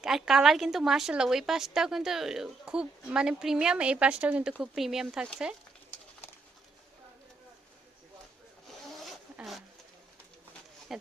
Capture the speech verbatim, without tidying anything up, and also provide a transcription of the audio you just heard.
আর colour কিন্তু মাশাআল্লাহ, ওই পাশটাও কিন্তু খুব মানে প্রিমিয়াম, এই পাশটাও কিন্তু খুব প্রিমিয়াম থাকছে।